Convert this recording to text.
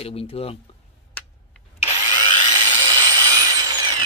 Được bình thường.